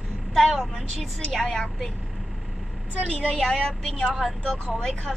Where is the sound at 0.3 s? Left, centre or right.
Centre.